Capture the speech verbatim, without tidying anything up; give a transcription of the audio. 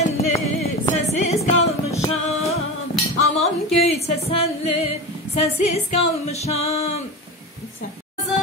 Sənsiz qalmışam, aman Göyçə sənli, sənsiz qalmışam. Sən.